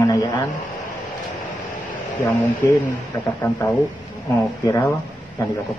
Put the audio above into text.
Penganiayaan yang mungkin rekan-rekan tahu viral yang dilakukan.